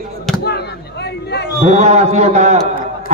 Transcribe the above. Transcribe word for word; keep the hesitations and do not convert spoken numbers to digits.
धुरवा वासियों का।